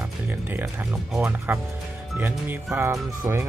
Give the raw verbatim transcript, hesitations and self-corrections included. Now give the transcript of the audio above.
เป็นเหรียญเททันหลวงพ่อนะครับ เหรียญมีความสวย